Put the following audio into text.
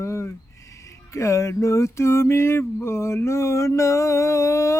কেন তুমি বলো না?